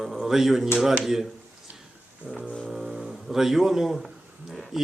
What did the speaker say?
Районній раді району.